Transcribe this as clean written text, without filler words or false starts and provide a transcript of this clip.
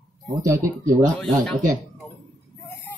Không có chơi tiếp vụ đó. Rồi ok.